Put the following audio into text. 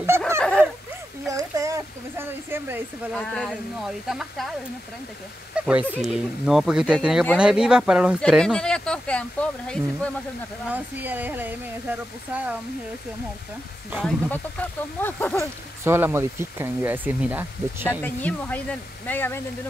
Y ahorita ya comenzando diciembre, dice para los estrenos. No, ahorita más caro, es unos 30 que. Pues sí, no, porque ustedes tienen que ponerse vivas para los estrenos. Ya en enero ya todos quedan pobres, ahí sí podemos hacer una rebaja. No, sí, ya le dije a la M esa ropa usada, vamos a ver si vamos a buscar. Ay, no va a tocar todos modos. Solo la modifican y va a decir, mira, de La teñimos, ahí en el Mega venden de